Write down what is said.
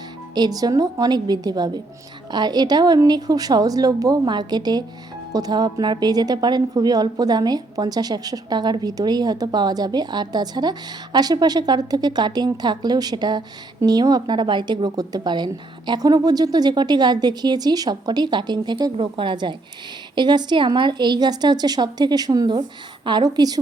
এর জন্য অনেক বৃদ্ধি পাবে। আর এটাও এমনি খুব সহজলভ্য, মার্কেটে কোথাও আপনার পেয়ে যেতে পারেন খুবই অল্প দামে, 50-100 টাকার ভিতরেই হয়তো পাওয়া যাবে। আর তাছাড়া আশেপাশে কারোর থেকে কাটিং থাকলেও সেটা নিয়েও আপনারা বাড়িতে গ্রো করতে পারেন। এখনও পর্যন্ত যে কটি গাছ দেখিয়েছি সবকটি কাটিং থেকে গ্রো করা যায়। এই গাছটি আমার, এই গাছটা হচ্ছে সব থেকে সুন্দর। আরও কিছু।